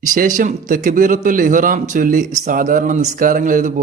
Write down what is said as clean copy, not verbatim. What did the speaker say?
ശേഷം തക്ബീറത്തുൽ ഇഹ്റാം ചൊല്ലി സാധാരണ നിസ്കാരങ്ങളേതുപോലെ.